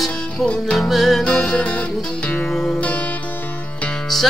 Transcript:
πονεμένων τραγουδιών.